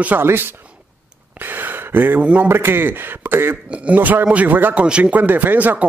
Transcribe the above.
González. Un hombre que no sabemos si juega con 5 en defensa, con